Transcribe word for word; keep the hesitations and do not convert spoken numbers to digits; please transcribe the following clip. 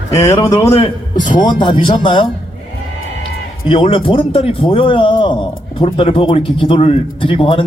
예, 여러분들 오늘 소원 다 비셨나요? 이게 원래 보름달이 보여야 보름달을 보고 이렇게 기도를 드리고 하는.